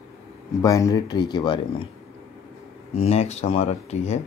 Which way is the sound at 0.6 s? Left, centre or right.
Centre.